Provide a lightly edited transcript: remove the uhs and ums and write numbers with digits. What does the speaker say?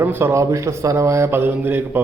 സർവാഭീഷ്ട സ്ഥാനമായ 11ലേക്ക്.